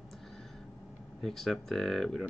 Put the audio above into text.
Except that we don't